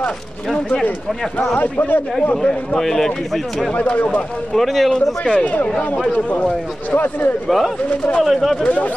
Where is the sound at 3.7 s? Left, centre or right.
Left.